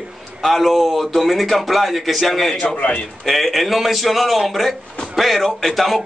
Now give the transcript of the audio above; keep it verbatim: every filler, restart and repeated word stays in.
A los Dominican Players que se han hecho. Eh, él no mencionó nombre, pero estamos.